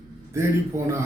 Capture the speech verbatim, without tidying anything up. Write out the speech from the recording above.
தேடி போன.